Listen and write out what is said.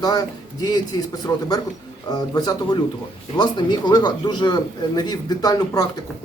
Дії цієї спецроти «Беркут» 20 лютого. І, власне, мій колега дуже навів детальну практику.